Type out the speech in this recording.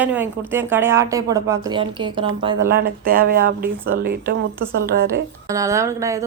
வாங்கி கொடுத்து என் கடையை ஆட்டை போட பார்க்குறியான்னு கேட்குறான்ப்பா, இதெல்லாம் எனக்கு தேவையா அப்படின்னு சொல்லிட்டு முத்து சொல்கிறாரு. அதனால தான் அவனுக்கு நான் எதுவும்.